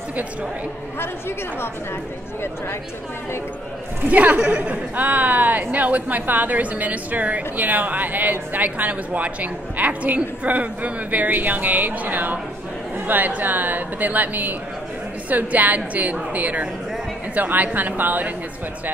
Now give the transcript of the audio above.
It's a good story. How did you get involved in acting? Did you get dragged to Klondike? Yeah. No, with my father as a minister, you know, I kind of was watching acting from a very young age, you know. But they let me, so Dad did theater, and so I kind of followed in his footsteps.